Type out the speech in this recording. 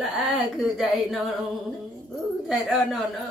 La khu jai no, khu jai ro no no.